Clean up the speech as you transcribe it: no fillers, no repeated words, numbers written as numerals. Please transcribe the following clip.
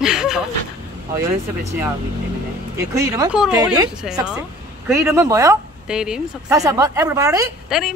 그래서 연습을 진행하고 있기 때문에. 예, 그 이름은 코로 대림 올려주세요. 석쇠. 그 이름은 뭐요? 대림 석쇠. 다시 한번 에브리바디. 대림.